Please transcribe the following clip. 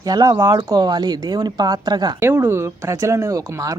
ఎలా వాడుకోవాలి దేవుని పాత్రగా. దేవుడు ప్రజలను ఒక మార్గం.